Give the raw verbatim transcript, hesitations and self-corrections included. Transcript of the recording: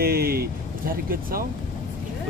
Is that a good song?